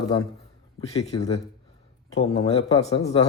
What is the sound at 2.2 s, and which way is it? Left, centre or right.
Speech, centre.